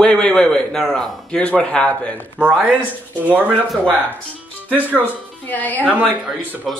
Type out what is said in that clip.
Wait, wait, wait, wait. No, no, no. Here's what happened. Mariah's warming up the wax. This girl's... Yeah. And I'm like, are you supposed